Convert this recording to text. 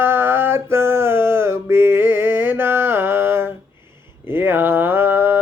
બેના એ.